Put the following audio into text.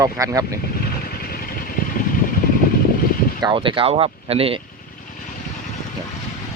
รอบคันครับนี่ เก่าแต่เก่าครับอันนี้